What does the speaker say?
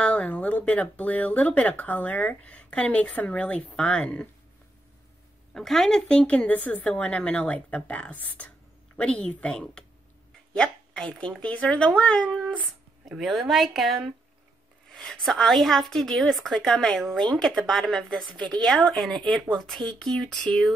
and a little bit of blue, a little bit of color. Kind of makes them really fun. I'm kind of thinking this is the one I'm going to like the best. What do you think? Yep, I think these are the ones. I really like them. So all you have to do is click on my link at the bottom of this video and it will take you to